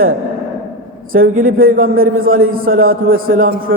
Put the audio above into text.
Sevgili Peygamberimiz Aleyhissalatu vesselam.